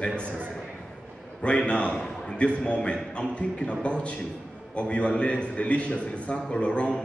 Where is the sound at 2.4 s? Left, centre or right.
Left.